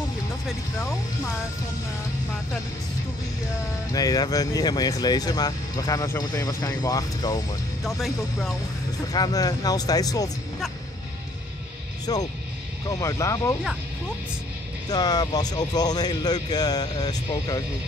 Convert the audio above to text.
Dat weet ik wel, maar verder de story... Nee, daar hebben we niet helemaal in gelezen, maar we gaan daar zo meteen waarschijnlijk wel achter komen. Dat denk ik ook wel. Dus we gaan naar ons tijdslot. Ja. Zo, we komen uit Labo. Ja, klopt. Daar was ook wel een hele leuke spookhuis, moet ik